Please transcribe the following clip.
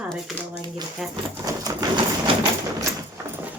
அரை கிலோ வாங்கியிருக்கேன்.